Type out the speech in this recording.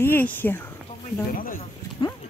Орехи. Да.